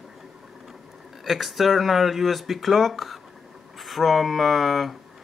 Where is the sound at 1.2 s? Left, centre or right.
Centre.